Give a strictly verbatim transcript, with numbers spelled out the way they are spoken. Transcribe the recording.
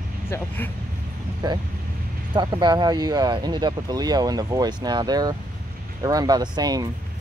So. Okay. Talk about how you uh, ended up with the Leo and the Voice. Now they're they're run by the same